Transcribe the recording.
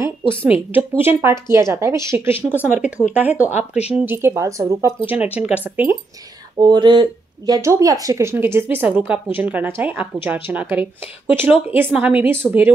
है उसमें जो पूजन पाठ किया जाता है वह श्री कृष्ण को समर्पित होता है, तो आप कृष्ण जी के बाल स्वरूप का पूजन अर्चन कर सकते हैं और या जो भी आप श्री कृष्ण के जिस भी स्वरूप का पूजन करना चाहें आप पूजा अर्चना करें। कुछ लोग इस माह में भी सुबेरे।